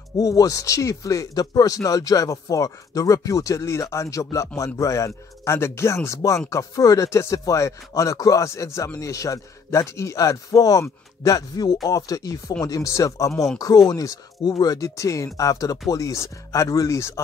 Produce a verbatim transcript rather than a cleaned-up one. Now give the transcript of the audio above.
Who was chiefly the personal driver for the reputed leader Andrew Blackman Bryan and the gang's banker, further testified on a cross-examination that he had formed that view after he found himself among cronies who were detained after the police had released.